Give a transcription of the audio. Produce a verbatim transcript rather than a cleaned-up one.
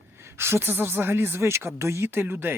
Що це за взагалі звичка доїти людей?